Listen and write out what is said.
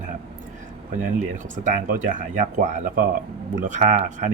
นะครับ เพราะฉะนั้นเหรียญขอบสตางค์ก็จะหายากกว่า แล้วก็มูลค่าค่า